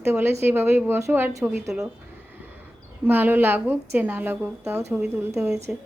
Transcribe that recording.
বলে সেইভাবেই বসো আর ছবি তোলো, ভালো লাগুক যে না লাগুক তাও ছবি তুলতে হয়েছে।